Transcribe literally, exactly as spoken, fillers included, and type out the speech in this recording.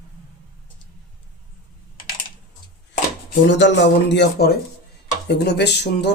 হলুদ আর লবণ দেওয়ার পরে এগুলো বেশ সুন্দর।